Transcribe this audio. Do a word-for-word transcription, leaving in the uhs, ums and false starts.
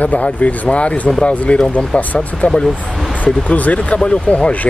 Da Rádio Verdes Mares, no Brasileirão do ano passado, você trabalhou, foi do Cruzeiro e trabalhou com o Rogério.